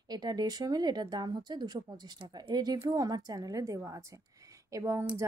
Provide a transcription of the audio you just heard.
এটা 150 ml, এটার দাম হচ্ছে 225 টাকা। এর রিভিউ আমার চ্যানেলে দেওয়া আছে। এবং